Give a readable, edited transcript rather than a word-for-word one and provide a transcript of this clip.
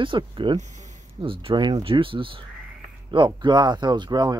These look good. Just drain the juices. Oh god, I thought it was growling.